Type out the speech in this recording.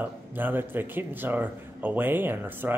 Now that the kittens are away and are thriving.